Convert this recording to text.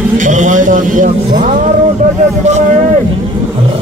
Permainan yang baru saja dimulai.